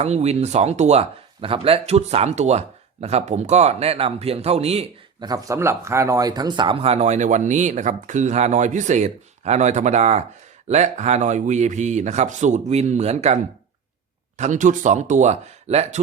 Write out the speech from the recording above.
ทั้งวิน 2 ตัวนะครับและชุด 3 ตัวนะครับผมก็แนะนำเพียงเท่านี้นะครับสำหรับฮานอยทั้ง 3 ฮานอยในวันนี้นะครับคือฮานอยพิเศษฮานอยธรรมดา และฮานอย VIP นะครับสูตรวินเหมือนกัน ทั้งชุด 2 ตัวและชุด